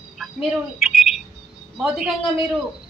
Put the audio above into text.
మీరు భౌతికంగా మీరు.